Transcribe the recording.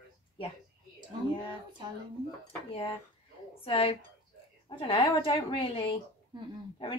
Yeah. Oh, Yeah. Saling. Yeah. So I don't know. I don't really